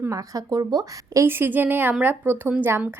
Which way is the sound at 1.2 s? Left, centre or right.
Right.